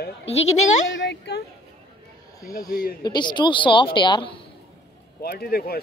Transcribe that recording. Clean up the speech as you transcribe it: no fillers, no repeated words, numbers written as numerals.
ये कितने का है? Single. It is too soft यार। क्वालिटी देखो।